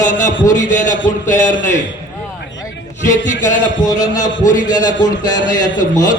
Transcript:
पोरी द्यायला कोण तयार नाही, शेती करायला पोरांना पोरी द्यायला कोण तयार नाही, याचं महत्व.